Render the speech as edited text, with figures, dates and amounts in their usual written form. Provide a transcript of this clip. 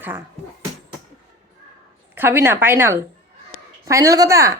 খা। খাবি না? ফাইনাল ফাইনাল কথা।